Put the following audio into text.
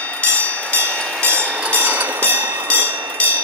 (no speech)